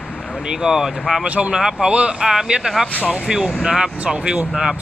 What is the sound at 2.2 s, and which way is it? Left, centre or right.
Speech, centre.